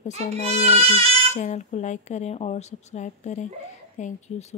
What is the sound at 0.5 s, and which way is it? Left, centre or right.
Speech, right.